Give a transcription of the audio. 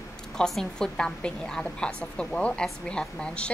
Causing food dumping in other parts of the world, as we have mentioned.